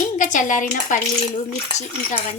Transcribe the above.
ఇంకా చల్లారిన పల్లీలు, మిర్చి ఇంకా అవన్నీ.